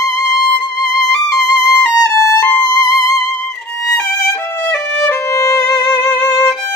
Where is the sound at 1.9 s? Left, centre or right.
Left.